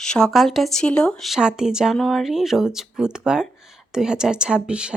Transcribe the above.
সকালটা ছিল 7ই জানুয়ারি, রোজ বুধবার, 2026।